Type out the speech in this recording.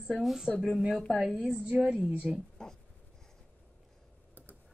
Sobre o meu país de origem.